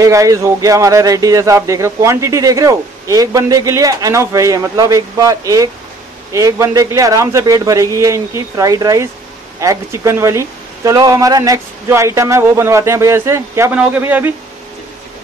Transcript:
Guys हो गया हमारा रेडी, जैसा आप देख रहे हो क्वांटिटी देख रहे हो, एक बंदे के लिए एनफ है ये, मतलब एक बार एक बंदे के लिए आराम से पेट भरेगी ये इनकी fried rice egg chicken वाली। चलो हमारा नेक्स्ट जो आइटम है वो बनवाते हैं भैया से। क्या बनाओगे भैया अभी?